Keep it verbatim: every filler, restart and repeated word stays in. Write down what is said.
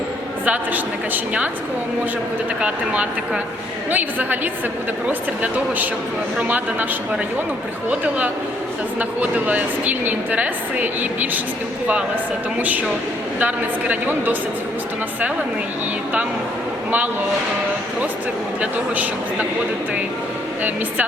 Затишне каченятко, може бути така тематика. Ну і взагалі це буде простір для того, щоб громада нашого району приходила, знаходила спільні інтереси і більше спілкувалася, тому що Дарницький район досить густо населений і там мало е, простору для того, щоб знаходити е, місця.